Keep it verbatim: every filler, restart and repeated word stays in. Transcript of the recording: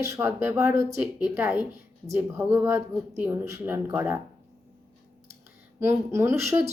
সদ্ব্যবহার হচ্ছে এটাই যে ভগবত ভক্তি অনুশীলন করা। মনুষ্য।